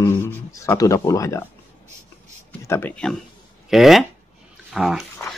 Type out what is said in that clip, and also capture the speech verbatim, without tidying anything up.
seratus dua puluh aja. Kita bank in. Okey. Ha.